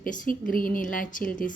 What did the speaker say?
చెప్పేసి గ్రీన్ ఇలాచీలు.